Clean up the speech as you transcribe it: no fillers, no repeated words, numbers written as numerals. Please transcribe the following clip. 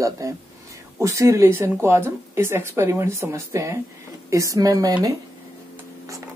जाते हैं। उसी रिलेशन को आज हम इस एक्सपेरिमेंट से समझते हैं। इसमें मैंने